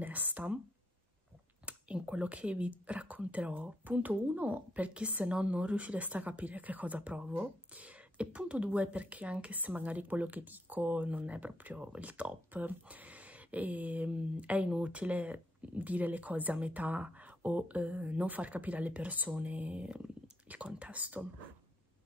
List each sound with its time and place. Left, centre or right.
0.0 s speech: right
1.7 s speech: right